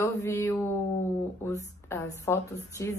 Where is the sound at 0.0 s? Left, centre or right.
Centre.